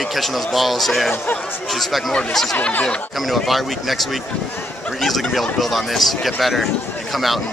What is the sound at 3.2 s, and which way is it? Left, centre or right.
Speech, centre.